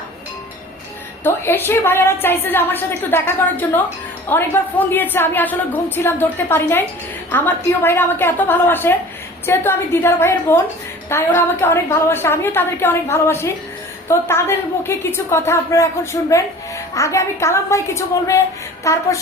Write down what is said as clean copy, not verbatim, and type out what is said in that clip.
তো এসে ভাইয়ারা চাইছে যে আমার সাথে একটু দেখা করার জন্য। অনেকবার ফোন দিয়েছে, আমি আসলে ঘুমছিলাম, ধরতে পারি নাই। আমার প্রিয় ভাইরা আমাকে এত ভালোবাসে, যেহেতু আমি দিদার ভাইয়ের বোন, তাই ওরা আমাকে অনেক ভালোবাসে, আমিও তাদেরকে অনেক ভালোবাসি। তো তাদের মুখে কিছু কথা আপনারা এখন শুনবেন। আগে আমি কালাম ভাই কিছু বলবে, তারপর।